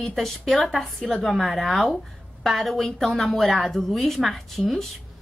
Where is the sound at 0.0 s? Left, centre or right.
Centre.